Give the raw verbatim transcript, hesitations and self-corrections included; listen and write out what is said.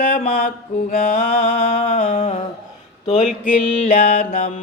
മാക്കുക. തോൽക്കില്ല.